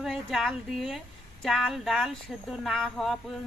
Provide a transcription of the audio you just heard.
জাল দিয়ে চাল ডাল সেদ্ধ না হওয়া পর্যন্ত।